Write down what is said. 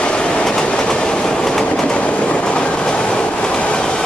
(no speech)